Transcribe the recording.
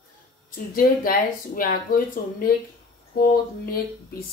Today guys, we are going to make old milk biscuit.